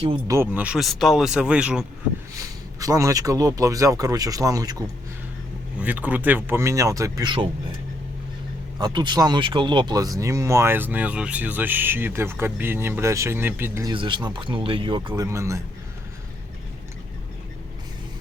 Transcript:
Удобно, щось сталося, вийшов, шлангочка лопла, взяв, короче, шлангочку, відкрутив, поміняв та й пішов, блядь. А тут шлангочка лопла, знімай знизу всі защиты в кабіні, блядь, ще й не підлізеш, напхнули йокали мене.